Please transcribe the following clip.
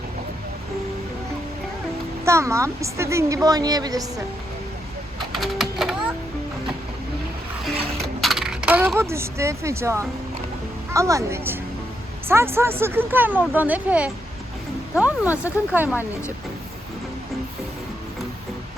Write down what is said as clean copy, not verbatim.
Tamam, istediğin gibi oynayabilirsin. Araba düştü Efecan. Al anneciğim. Sen sakın kayma oradan Efe. Tamam mı? Sakın kayma anneciğim.